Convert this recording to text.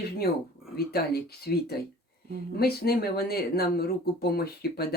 Жньов Віталік з Вітою. Ми з ними, вони нам руку помощи подали.